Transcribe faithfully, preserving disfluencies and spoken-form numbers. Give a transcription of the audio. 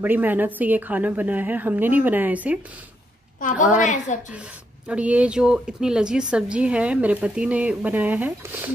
बड़ी मेहनत से ये खाना बनाया है, हमने नहीं बनाया इसे, पापा बनाया सब चीज। और ये जो इतनी लजीज सब्जी है मेरे पति ने बनाया है।